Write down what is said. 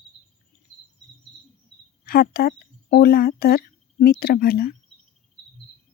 हातात ओला तर मित्र भला.